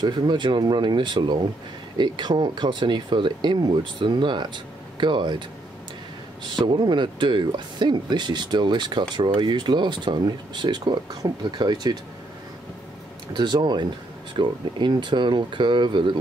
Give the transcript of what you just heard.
So if you imagine I'm running this along, it can't cut any further inwards than that guide. So what I'm going to do, I think this is still this cutter I used last time. See, it's quite a complicated design. It's got an internal curve, a little